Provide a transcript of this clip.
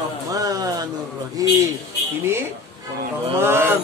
রহমানুর রহিম, তিনি রহমান।